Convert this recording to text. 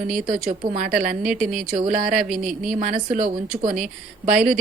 నీతో చెప్పు మాటలన్నిటినీ చెవులారా విని నీ మనస్సులో ఉంచుకొని.